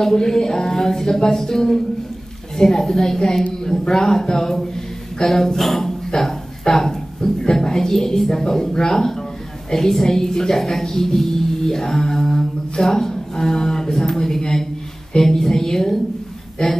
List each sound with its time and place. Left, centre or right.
0.0 s a woman's voice: centre